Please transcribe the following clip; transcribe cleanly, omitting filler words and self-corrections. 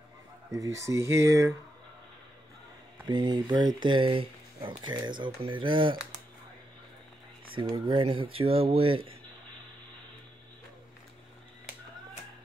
If you see here, Benny birthday. Okay, let's open it up. See what Granny hooked you up with.